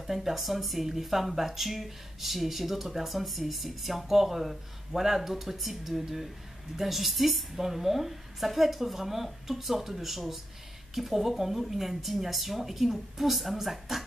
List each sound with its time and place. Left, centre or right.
0.0 s speech: centre